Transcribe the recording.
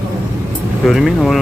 4 ming.